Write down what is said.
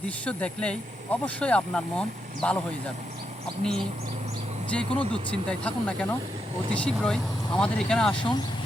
দৃশ্য দেখলেই অবশ্যই আপনার মন ভালো হয়ে যাবে। আপনি যে কোনো দুশ্চিন্তায় থাকুন না কেন, অতি শীঘ্রই আমাদের এখানে আসুন।